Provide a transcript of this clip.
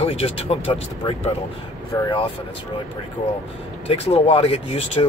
Really just don't touch the brake pedal very often. It's really pretty cool. Takes a little while to get used to.